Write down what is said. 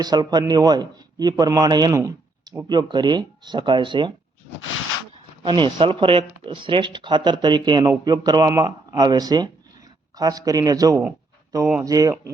સલ્ફરની હોય એ પ્રમાણે એનો ઉપયોગ કરી શકાય છે. અને સલ્ફર એક શ્રેષ્ઠ ખાતર તરીકે એનો ઉપયોગ કરવામાં આવે છે. ખાસ કરીને જુઓ તો જે.